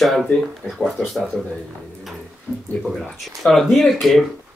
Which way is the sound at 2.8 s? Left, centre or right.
Centre.